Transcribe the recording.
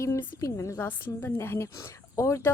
Bilmemiz aslında ne hani orada.